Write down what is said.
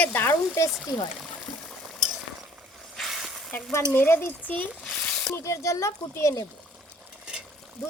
দারুণ টেস্টি হয়। একবার নেড়ে দিচ্ছি, মিনিটের জন্য ফুটিয়ে নেব।